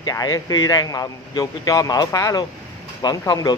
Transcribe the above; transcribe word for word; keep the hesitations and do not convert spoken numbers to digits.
Chạy khi đang mở, dù cho mở phá luôn vẫn không được.